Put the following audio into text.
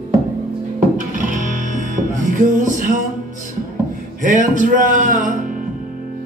Eagles hunt, hens run.